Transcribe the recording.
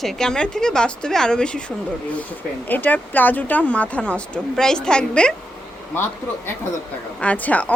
Camera থেকে বাস্তবে আরো বেশি সুন্দর। এই হচ্ছে প্যান্ট। এটার প্লাজোটা মাথা নষ্ট। প্রাইস থাকবে মাত্র 1000 টাকা। আচ্ছা।